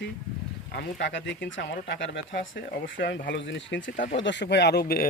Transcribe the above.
আমিও টাকা দিয়ে কিনছি, আমারও টাকার ব্যথা আছে, অবশ্যই আমি ভালো জিনিস কিনছি। তারপর দর্শক ভাই আরও।